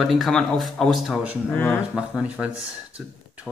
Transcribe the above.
Den kann man auch austauschen, aber das macht man nicht, weil es zu teuer.